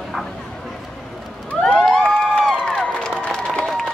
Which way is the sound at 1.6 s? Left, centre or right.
Centre.